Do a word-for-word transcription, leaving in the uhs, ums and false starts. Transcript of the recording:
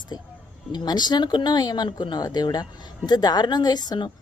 నీ మనిషిని అనుకున్నావా ఏమనుకున్నావా దేవుడా, ఇంత దారుణంగా ఇస్తున్నావు.